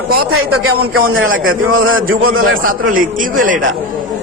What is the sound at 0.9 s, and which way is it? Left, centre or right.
A man's voice, right.